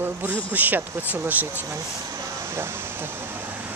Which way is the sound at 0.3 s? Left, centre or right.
Right.